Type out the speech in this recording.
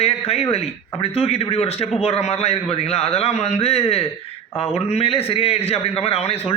கைவலி அப்படி தூக்கிட்டு இப்படி ஒரு ஸ்டெப்பு போடுற மாதிரிலாம் இருக்குது பார்த்தீங்களா, அதெல்லாம் வந்து உண்மையிலே சரியாயிடுச்சு அப்படின்ற மாதிரி அவனே.